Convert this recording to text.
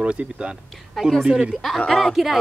Korosia ebitanda. Korwa ririri. Karakira.